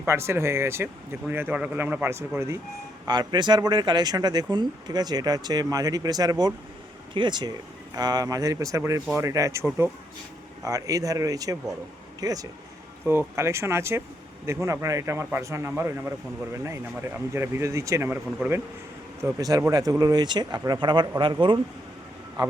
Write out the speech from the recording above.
Parcel হয়ে গেছে, যে কোনো জায়গাতে অর্ডার করলে আমরা পার্সেল করে দিই। আর প্রেসার বোর্ডের কালেকশনটা দেখুন, ঠিক আছে? এটা হচ্ছে মাঝারি প্রেসার বোর্ড, ঠিক আছে? আর মাঝারি প্রেসার বোর্ডের পর এটা ছোট, আর এই ধারে রয়েছে বড়, ঠিক আছে? তো কালেকশন আছে, দেখুন আপনারা। এটা আমার পার্সোনাল নাম্বার, ওই নাম্বারে ফোন করবেন না, এই নাম্বারে আমি যারা ভিডিও দিচ্ছি এই নাম্বারে ফোন করবেন। তো প্রেসার বোর্ড এতগুলো রয়েছে, আপনারা ফটাফট অর্ডার করুন।